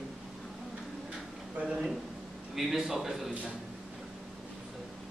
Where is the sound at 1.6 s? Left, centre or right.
Right.